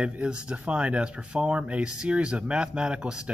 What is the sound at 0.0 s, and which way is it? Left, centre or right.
Speech, centre.